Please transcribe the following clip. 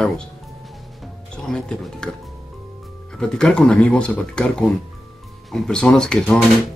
Solamente a platicar. A platicar con amigos, a platicar con personas que son